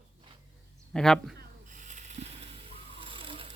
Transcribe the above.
นะครับ